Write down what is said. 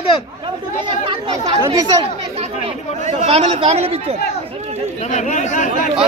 Ranjit sir, family picture.